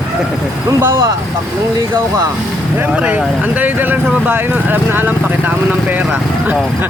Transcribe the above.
Nung bawa, pag nung ligaw ka, siyempre, Ano? ang dali-dali sa babae nun, alam na alam, pakita mo ng pera. Oh.